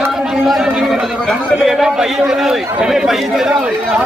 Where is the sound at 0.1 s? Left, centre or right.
Centre.